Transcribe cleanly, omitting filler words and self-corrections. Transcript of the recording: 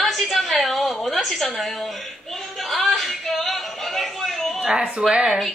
원하시잖아요. 원하시잖아요. 아, I swear.